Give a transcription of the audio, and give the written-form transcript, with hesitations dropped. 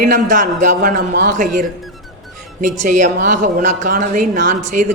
கடினம்தான், கவனமாக இரு. நிச்சயமாக உனக்கானதை நான் செய்து.